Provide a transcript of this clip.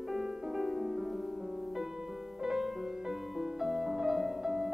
(no speech)